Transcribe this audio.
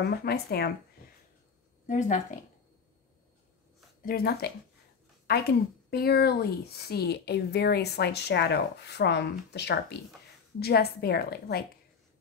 My stamp, there's nothing. There's nothing. I can barely see a very slight shadow from the Sharpie. Just barely. Like,